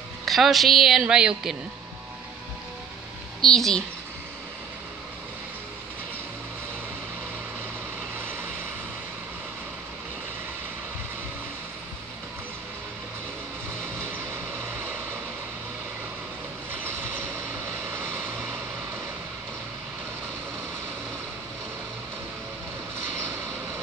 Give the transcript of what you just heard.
Koshi and Ryoken. Easy.